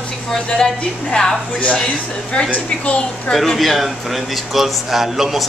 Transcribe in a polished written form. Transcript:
Something for us that I didn't have, which is a very typical Peruvian dish called lomo.